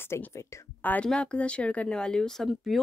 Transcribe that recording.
Staying fit. आज मैं आपके साथ शेयर करने वाली हूँ सम।